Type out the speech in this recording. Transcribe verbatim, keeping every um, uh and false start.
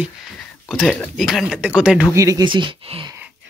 কোথায় এখানটাতে কোথায় ঢুকিয়ে রেখেছি।